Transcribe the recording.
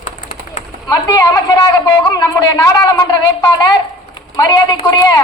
மத்திய அமைச்சராக போகும் நம்முடைய நாடாளுமன்ற வேட்பாளர் மரியாதைக்குரிய.